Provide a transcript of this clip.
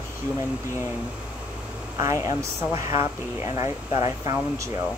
human being. I am so happy that I found you.